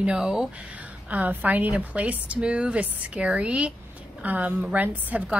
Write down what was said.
know, finding a place to move is scary. Rents have gone